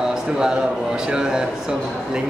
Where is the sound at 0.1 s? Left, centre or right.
Centre.